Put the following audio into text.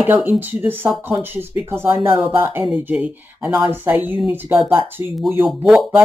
Go into the subconscious because I know about energy, and I say you need to go back to your